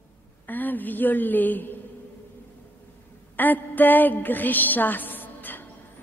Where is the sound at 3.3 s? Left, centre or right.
Left.